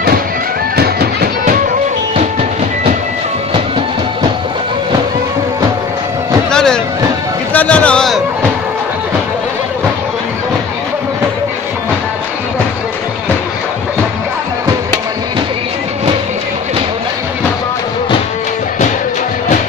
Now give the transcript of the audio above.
గిట్లానే.